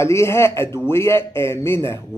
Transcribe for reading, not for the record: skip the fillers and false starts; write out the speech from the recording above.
عليها أدوية آمنة.